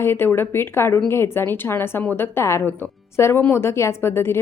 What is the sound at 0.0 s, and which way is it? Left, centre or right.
A woman's voice, left.